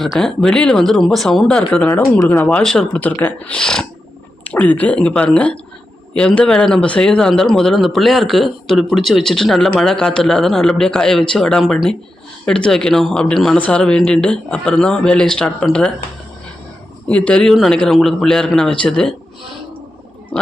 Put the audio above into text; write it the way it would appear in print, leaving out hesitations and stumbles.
இருக்கேன். வெளியில் வந்து ரொம்ப சவுண்டாக இருக்கிறதுனால உங்களுக்கு நான் வாய்ஸ் ஓவர் கொடுத்துருக்கேன். இதுக்கு இங்கே பாருங்கள், எந்த வேலை நம்ம செய்கிறதா இருந்தாலும் முதல்ல அந்த பிள்ளையாருக்கு துணி பிடிச்சி வச்சுட்டு நல்லா மழை காற்று இல்லாத நல்லபடியாக காய வச்சு வடாம் பண்ணி எடுத்து வைக்கணும் அப்படின்னு மனசார வேண்டிட்டு அப்புறம் தான் வேலையை ஸ்டார்ட் பண்ணுறேன். இங்கே தெரியும்னு நினைக்கிறேன் உங்களுக்கு பிள்ளையாருக்கு நான் வச்சது.